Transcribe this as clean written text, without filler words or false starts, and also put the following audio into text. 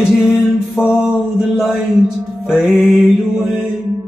Waiting for the light to fade away.